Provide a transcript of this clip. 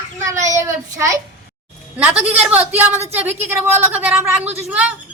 আপনারা এই ব্যবসায়? না তো কি করবো, তুই আমাদের চেয়ে ভিক্ষি করে বড় লোক হবে আর আমরা আঙ্গুল চুষবো।